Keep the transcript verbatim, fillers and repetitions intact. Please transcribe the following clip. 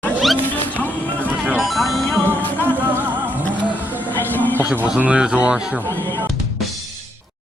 혹시 무슨 우유 좋아하시오?